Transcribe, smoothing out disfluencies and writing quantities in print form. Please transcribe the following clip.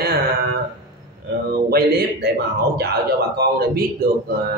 Quay clip để mà hỗ trợ cho bà con để biết được.